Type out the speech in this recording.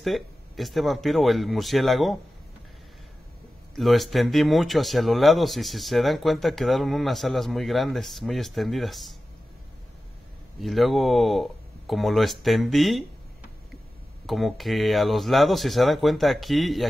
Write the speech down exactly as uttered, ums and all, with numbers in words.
Este, este vampiro o el murciélago lo extendí mucho hacia los lados y si se dan cuenta quedaron unas alas muy grandes, muy extendidas. Y luego, como lo extendí, como que a los lados, si se dan cuenta aquí y